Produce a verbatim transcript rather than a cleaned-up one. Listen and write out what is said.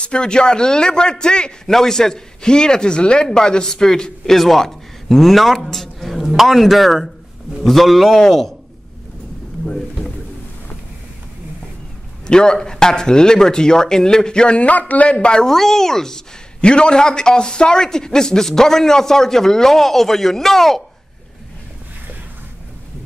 Spirit, you're at liberty. Now he says, he that is led by the Spirit is what? Not under the law. You're at liberty. You're in liberty. You're not led by rules. You don't have the authority, this, this governing authority of law over you. No.